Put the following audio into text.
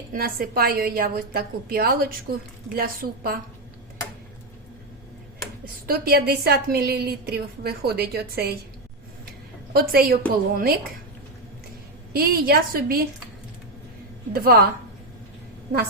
Насипаю я ось таку піалочку для супа. 150 мл виходить оцей ополоник. І я собі два.